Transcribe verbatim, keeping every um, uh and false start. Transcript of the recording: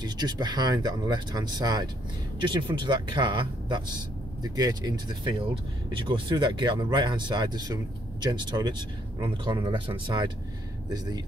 Is just behind that on the left hand side. Just in front of that car, that's the gate into the field. As you go through that gate on the right hand side, there's some gents' toilets, and on the corner on the left hand side there's the